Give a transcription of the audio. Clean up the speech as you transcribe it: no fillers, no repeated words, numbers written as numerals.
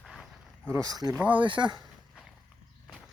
Розхлібалися.